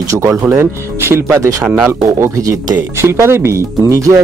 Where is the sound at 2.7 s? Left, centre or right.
Right.